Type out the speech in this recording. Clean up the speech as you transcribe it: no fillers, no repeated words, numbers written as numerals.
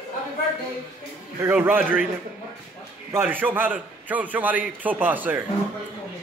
Happy birthday! Here goes Roger eating it. Roger, show him how to eat sopas there.